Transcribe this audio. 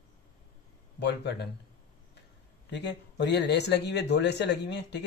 Ball pattern, ठीक है। और ये लेस लगी हुई है, दो लेसें लगी हुई हैं, ठीक है।